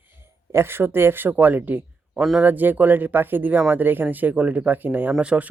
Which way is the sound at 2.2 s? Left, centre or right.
Centre.